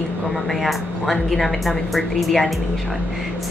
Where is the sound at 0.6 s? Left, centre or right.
Centre.